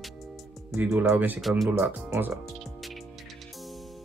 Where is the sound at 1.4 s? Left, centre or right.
Centre.